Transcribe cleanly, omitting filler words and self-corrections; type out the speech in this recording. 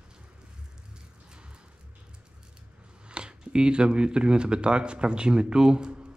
I zrobimy sobie tak, sprawdzimy tu.